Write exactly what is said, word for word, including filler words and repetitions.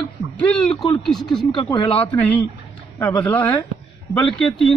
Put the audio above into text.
बिल्कुल किसी किस्म का कोई हालात नहीं बदला है, बल्कि तीन।